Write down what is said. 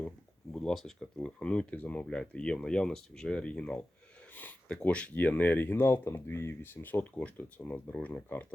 Будь ласка, телефонуйте, замовляйте. Є в наявності вже оригінал. Також є не оригінал, там 2800 коштує, це у нас дорожня карта.